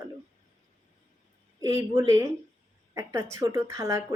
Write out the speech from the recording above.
এই বলে একটা ছোট থালা।